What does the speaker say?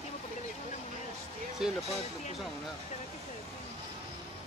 Porque le echó una moneda. Sí, le puso una moneda. Se ve que se detiene.